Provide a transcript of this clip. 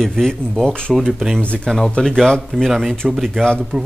TV, um box show de prêmios e canal Tá Ligado. Primeiramente, obrigado por